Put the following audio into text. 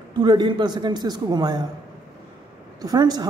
2 radian पर second से इसको घुमाया। तो फ्रेंड्स।